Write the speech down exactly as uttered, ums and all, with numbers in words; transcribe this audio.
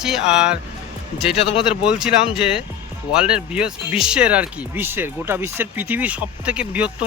আর যেটা তোমাদের বলছিলাম যে ওয়ার্ল্ডের বৃহৎ, বিশ্বের আর কি, বিশ্বের গোটা বিশ্বের পৃথিবীর সব থেকে বৃহত্তম।